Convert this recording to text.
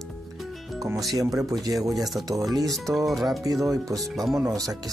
Como siempre, pues llego, ya está todo listo, rápido y pues vámonos. Aquí.